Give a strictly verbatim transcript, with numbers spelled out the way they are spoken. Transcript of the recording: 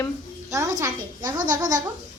আমাকে ছাটে, দেখো দেখো দেখো।